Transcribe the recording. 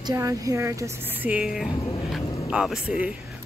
Down here just to see, obviously,